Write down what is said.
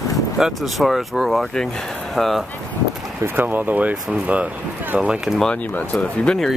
That's as far as we're walking. We've come all the way from the Lincoln Monument. So if you've been here,